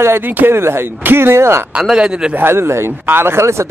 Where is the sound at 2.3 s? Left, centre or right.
Right.